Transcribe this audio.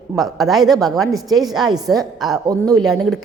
അതായത് ഭഗവാൻ നിശ്ചയിച്ച ആയുസ് ഒന്നുമില്ലാണ്ട് ഇങ്ങോട്ട്.